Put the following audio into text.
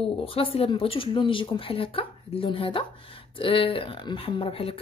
وخلاص الا ما بغيتوش اللون يجيكم بحال هكا، اللون هذا محمرة بحال هكا.